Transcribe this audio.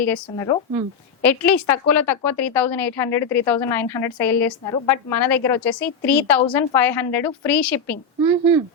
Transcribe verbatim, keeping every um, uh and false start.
చేస్తున్నారు. అట్లీస్ట్ తక్కువలో తక్కువ three thousand eight hundred, three thousand nine hundred sale చేస్తున్నారు. బట్ మన దగ్గర వచ్చేసి three thousand five hundred free shipping.